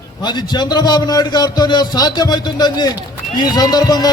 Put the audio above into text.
అది చంద్రబాబు నాయుడు గారితోనే సాధ్యమవుతుందని ఈ సందర్భంగా.